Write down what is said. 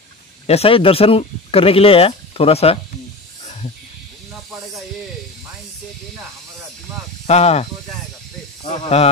ऐसा ही दर्शन करने के लिए है थोड़ा सा। घूमना पड़ेगा, ये माइंड सेट है ना हमारा, दिमाग हाँ। हो जाएगा फ्रेश।